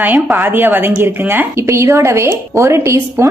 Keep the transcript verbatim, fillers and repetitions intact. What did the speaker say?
பாதியா வதங்கி இருக்குங்க. இப்போ இதோடவே ஒரு டீஸ்பூன்.